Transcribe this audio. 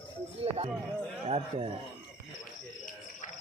யார்கிட்ட?